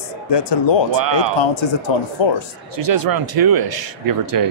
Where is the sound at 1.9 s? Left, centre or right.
Left.